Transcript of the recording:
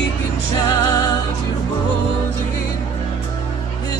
Child you're holding.